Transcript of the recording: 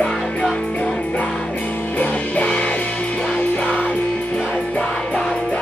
(no speech)